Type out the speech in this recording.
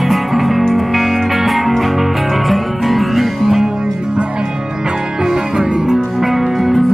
Take this with you as you travel, and don't be afraid.